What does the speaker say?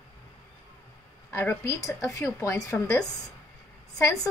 I repeat a few points from this. Sense